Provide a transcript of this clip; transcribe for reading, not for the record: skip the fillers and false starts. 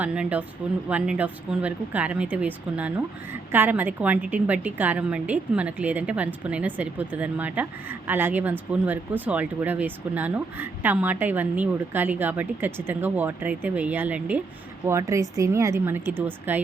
1.5 spoon వరకు కారం అయితే వేసుకున్నాను. కారం అదే క్వాంటిటీని బట్టి కారం అండి, మనకు లేదంటే 1 స్పూన్ అయినా సరిపోతుంది అనమాట. అలాగే 1 స్పూన్ వరకు సాల్ట్ కూడా వేసుకున్నాను. టమాటా ఇవన్నీ ఉడకాలి కాబట్టి ఖచ్చితంగా వాటర్ అయితే వేయాలండి. వాటర్ వేస్తేనే అది మనకి దోసకాయ.